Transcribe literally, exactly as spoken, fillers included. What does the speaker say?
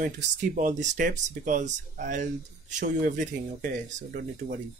Going to skip all these steps because I'll show you everything, okay, so don't need to worry.